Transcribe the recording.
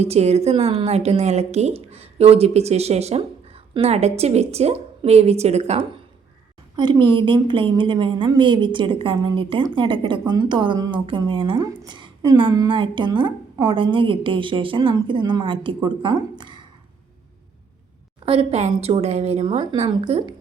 ചേർത്ത് നന്നായിട്ടൊന്ന് ഇളക്കി യോജിപ്പിച്ച ശേഷം ഒന്ന് അടച്ച് വെച്ച് വേവിച്ചെടുക്കാം. ഒരു മീഡിയം ഫ്ലെയിമിൽ വേണം വേവിച്ചെടുക്കാൻ വേണ്ടിയിട്ട്. ഇടയ്ക്കിടയ്ക്കൊന്ന് തുറന്ന് നോക്കുകയും വേണം. ഇത് നന്നായിട്ടൊന്ന് ഉടഞ്ഞ് കിട്ടിയ ശേഷം നമുക്കിതൊന്ന് മാറ്റി കൊടുക്കാം. ഒരു പാൻ ചൂടായി വരുമ്പോൾ നമുക്ക്